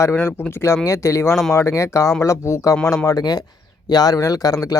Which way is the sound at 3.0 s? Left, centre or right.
Left.